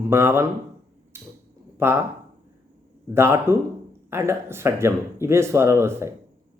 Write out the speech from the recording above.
మావన్, ప, దాటు అండ్ షడ్జము, ఇవే స్వరాలు వస్తాయి.